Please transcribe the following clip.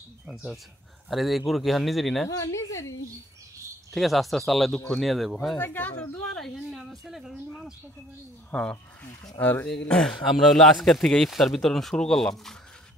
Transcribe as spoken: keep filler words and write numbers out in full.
আচ্ছা আচ্ছা। আর এই গরু কি হ্যাঁ নিজেরই না? হ্যাঁ নিজেরই। ঠিক আছে, আস্তে আস্তে আল্লাহ দুঃখ নিয়ে যাবো। হ্যাঁ হ্যাঁ। আর আমরা হলো আজকের থেকে ইফতার বিতরণ শুরু করলাম।